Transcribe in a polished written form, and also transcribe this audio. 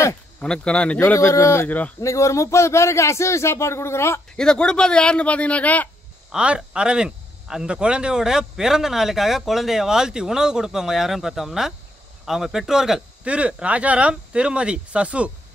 வணக்கண்ணா, இன்னைக்கு எவ்வளோ பேருக்கு வந்து வைக்கிறோம்? இன்னைக்கு ஒரு 30 பேருக்கு அசைவ சாப்பாடு கொடுக்குறோம். இதை கொடுப்பது யாருன்னு பார்த்தீங்கன்னாக்கா ஆர் அரவிந்த். அந்த குழந்தையோட பிறந்த நாளுக்காக குழந்தைய வாழ்த்தி உணவு கொடுப்பவங்க யாருன்னு பார்த்தோம்னா அவங்க பெற்றோர்கள் திரு ராஜாராம், திருமதி சசு.